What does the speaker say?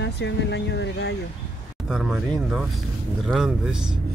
Nació en el año del gallo. Tamarindos grandes.